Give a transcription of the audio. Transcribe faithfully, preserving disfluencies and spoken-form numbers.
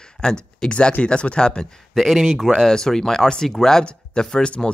And exactly that's what happened. The enemy, uh, sorry, my R C grabbed the first multi.